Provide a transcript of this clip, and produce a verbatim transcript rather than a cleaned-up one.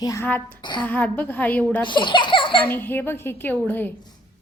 हे हात, हा हात बघ, हा एवढाच आहे आणि हे बघ, हे केवढं आहे.